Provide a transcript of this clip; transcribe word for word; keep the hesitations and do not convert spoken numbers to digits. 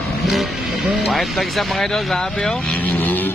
White flag isa mga idol, grabe oh.